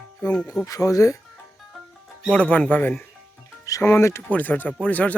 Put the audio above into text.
এবং খুব সহজে বড় পান পাবেন। সামান্য একটু পরিচর্যা।